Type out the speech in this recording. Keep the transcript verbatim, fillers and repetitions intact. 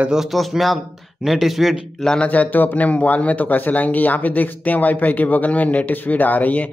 दोस्तों उसमें आप नेट स्पीड लाना चाहते हो अपने मोबाइल में तो कैसे लाएंगे। यहाँ पे देख सकते हैं वाईफाई के बगल में नेट स्पीड आ रही है।